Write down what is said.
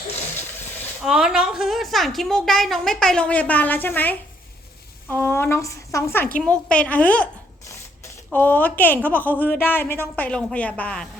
อ๋อ น้องฮือสั่งขี้มูกได้น้องไม่ไปโรงพยาบาลแล้วใช่ไหม อ๋อ น้องสั่งขี้มูกเป็นอะฮือ โอ้เก่งเขาบอกเขาฮือได้ไม่ต้องไปโรงพยาบาล